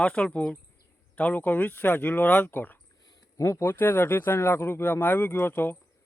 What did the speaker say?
આસલપુર, તાલુકો વિછિયા, જિલ્લો રાજકોટ. હું પોતે જ 2.5-3 લાખ રૂપિયામાં આવી ગયો હતો.